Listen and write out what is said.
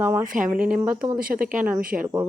আমার family member তোমাদের সাথে কেন আমি শেয়ার করবো?